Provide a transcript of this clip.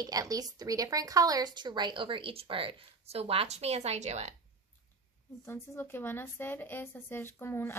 At least three different colors to write over each word. So watch me as I do it. Entonces lo que van a hacer es hacer como un